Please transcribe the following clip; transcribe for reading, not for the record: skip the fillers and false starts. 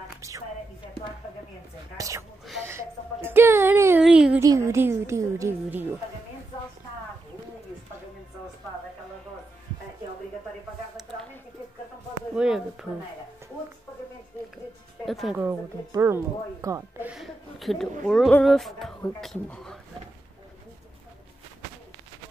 Para efetuar pagamentos em caixas multibanco, são pagamentos ao Estado, ui, os pagamentos ao Estado, aquela dose que é obrigatória pagar naturalmente e ter de cartão para Whatever, poo. Outros pagamentos de bilhetes de I can go with Burma God to the world of Pokemon.